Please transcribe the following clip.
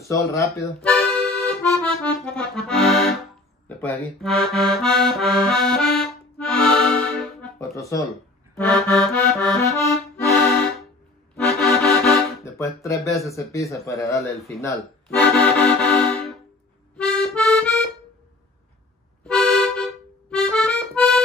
Sol rápido. Después aquí. Otro sol. Después tres veces se pisa para darle el final.